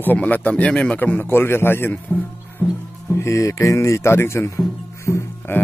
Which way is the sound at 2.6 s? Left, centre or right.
Left.